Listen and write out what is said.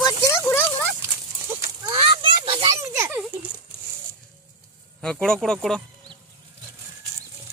ହଁ, could, could, could.